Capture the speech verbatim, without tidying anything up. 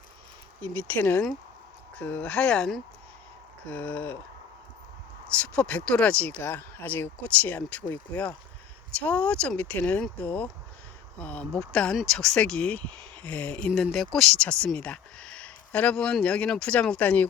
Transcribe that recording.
이 밑에는 그 하얀 그 수포 백도라지가 아직 꽃이 안 피고 있고요. 저쪽 밑에는 또 어, 목단 적색이 예, 있는데 꽃이 졌습니다. 여러분, 여기는 부자목단이.